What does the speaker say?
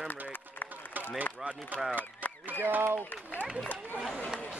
Make Rodney proud. Here we go.